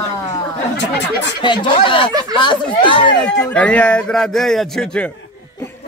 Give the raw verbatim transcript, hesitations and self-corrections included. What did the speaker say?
Yo asustado era Chucho. Venía detrás de ella, Chucho.